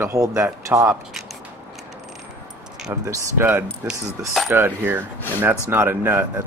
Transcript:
To hold that top of this stud. This is the stud here, and that's not a nut.